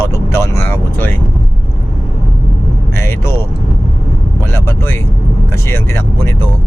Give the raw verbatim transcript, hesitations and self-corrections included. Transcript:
Out of town, mga kabutsoy. Eh ito, wala pa to eh. Kasi ang tinakbo nito.